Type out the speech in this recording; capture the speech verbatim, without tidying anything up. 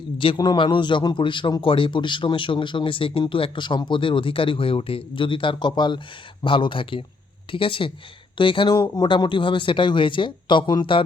যে কোনো মানুষ যখন পরিশ্রম করে, পরিশ্রমের সঙ্গে সঙ্গে সে কিন্তু একটা সম্পদের অধিকারী হয়ে ওঠে, যদি তার কপাল ভালো থাকে, ঠিক আছে? তো এখানেও মোটামুটিভাবে সেটাই হয়েছে। তখন তার।